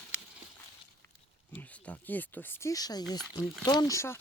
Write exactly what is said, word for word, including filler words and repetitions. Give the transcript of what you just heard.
Ось так. Є товстіша, є тонша.